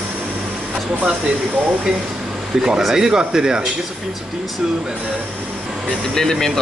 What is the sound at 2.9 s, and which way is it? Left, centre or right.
Speech, centre.